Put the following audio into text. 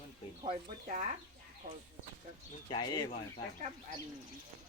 มันเป็น ข่อยบ่จักข่อยก็ ลุงใจได้บ่อยฟัง แต่กับอัน